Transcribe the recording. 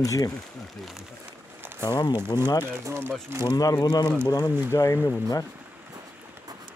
Tamam mı? Bunlar buranın müdaimi bunlar.